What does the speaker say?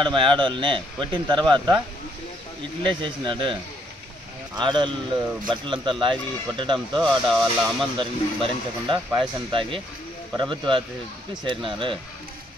మా ఆడవాళ్ళని కొట్టిన తర్వాత ఇట్లే చేసినాడు. ఆడవాళ్ళు బట్టలంతా లాగి కొట్టడంతో ఆడ వాళ్ళ అమ్మని భరించకుండా పాయసం తాగి ప్రభుత్వ ఆసుపత్రికి చేరినారు.